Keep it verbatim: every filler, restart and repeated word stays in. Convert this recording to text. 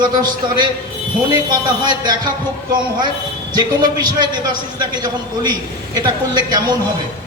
স্তরে ফোনে কথা হয়, দেখা খুব কম হয়। যে কোনো বিষয়ে দেবাশিস দাকে যখন বলি এটা করলে কেমন হবে।